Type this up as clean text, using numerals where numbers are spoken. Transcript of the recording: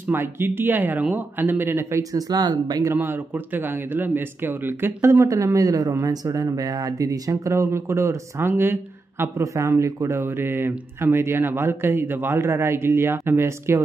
சும்மா இட்டியாக இறங்கும். அந்த மாதிரியான ஃபைட் சீன்ஸ்லாம் பயங்கரமாக கொடுத்துருக்காங்க இதில் எஸ்கே அவர்களுக்கு. அது மட்டும் இல்லாமல் இதில் ரொமான்ஸோட நம்ம அதிதி சங்கர் அவர்களுக்கு கூட ஒரு சாங்கு, அப்புறம் ஃபேமிலி கூட ஒரு அமைதியான வாழ்க்கை, இதை வாழ்றாரா இல்லையா நம்ம எஸ்கே.